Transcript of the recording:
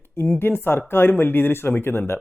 Indian സർക്കാരും വലിയ രീതിയിൽ ശ്രമിക്കുന്നുണ്ട്.